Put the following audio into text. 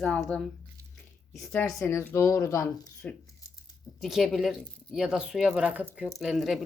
Aldım. İsterseniz doğrudan dikebilir ya da suya bırakıp köklendirebilirsiniz.